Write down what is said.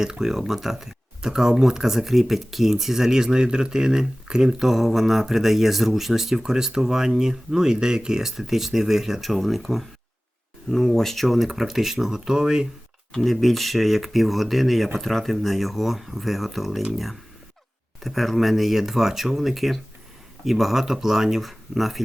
Ниткою обмотати. Така обмотка закріпить кінці залізної дротини. Крім того, вона придає зручності в користуванні, ну і деякий естетичний вигляд човнику. Ну ось човник практично готовий. Не більше як півгодини я потратив на його виготовлення. Тепер в мене є два човники і багато планів на